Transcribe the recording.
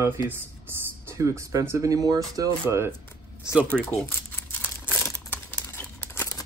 If he's too expensive anymore still, but still pretty cool.